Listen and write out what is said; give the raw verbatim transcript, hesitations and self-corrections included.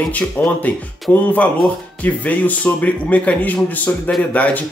Ontem, com um valor que veio sobre o mecanismo de solidariedade.